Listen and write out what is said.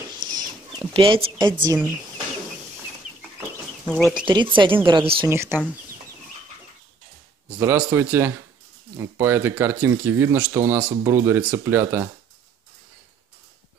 5,1. Вот, 31 градус у них там. Здравствуйте. По этой картинке видно, что у нас в брудере цыплята.